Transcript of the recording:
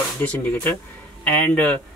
This indicator, and